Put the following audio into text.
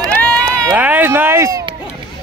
Nice nice.